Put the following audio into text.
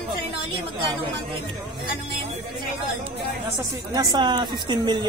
Sir Noli, magkano monthly, ano ngayon, Sir Noli? Nasa 15 million.